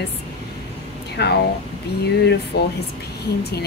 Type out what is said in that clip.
How beautiful his painting.